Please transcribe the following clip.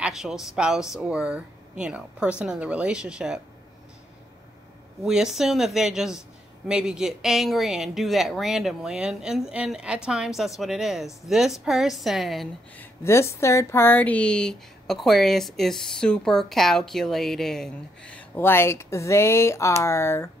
Actual spouse or, you know, person in the relationship. We assume that they just maybe get angry and do that randomly. And at times that's what it is. This person, this third party Aquarius, is super calculating. Like, they are